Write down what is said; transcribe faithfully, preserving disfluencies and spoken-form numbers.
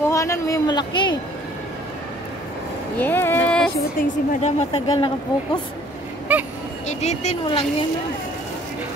Kuhanan mo yung malaki. Yes. Nagpa-shooting si Madam, matagal nakapokus. Editin mo lang yan.